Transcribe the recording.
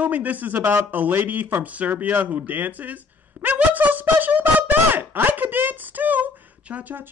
Assuming this is about a lady from Serbia who dances. Man, what's so special about that? I could dance too. Cha cha.